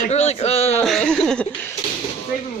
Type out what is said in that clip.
We're like,